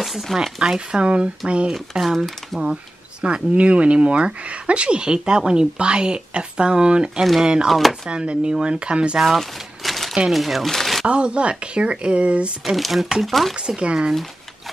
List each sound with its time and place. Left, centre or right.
0.0 s speech: centre
0.6 s speech: centre
1.7 s speech: centre
2.1 s speech: centre
3.2 s speech: right
7.6 s speech: centre
8.1 s speech: right
9.4 s a sound: centre
10.2 s speech: centre
10.7 s a sound: centre
11.1 s speech: right
12.6 s speech: centre
13.6 s speech: right